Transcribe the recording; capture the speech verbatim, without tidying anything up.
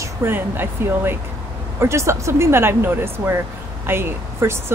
Trend, I feel like, or just something that I've noticed where I, for